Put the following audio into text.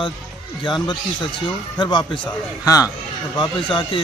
ज्ञानवती सचिव फिर वापस आ गए। हाँ। और वापस आके।